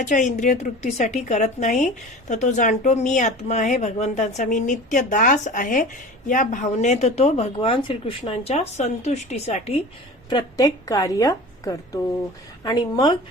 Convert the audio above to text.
इंद्रिय तृप्तीसाठी करत नाही, तर तो जाणतो मी आत्मा आहे, भगवंतांचा मी नित्य दास आहे. या भावनेत तो भगवान श्रीकृष्णांच्या संतुष्टीसाठी प्रत्येक कार्य करतो. आणि मग.